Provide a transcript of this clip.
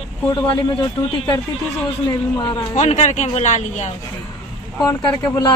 कोतवाली में जो ड्यूटी करती थी सो उसने भी मारा है। फोन करके बुला लिया उसने। फोन करके बुला।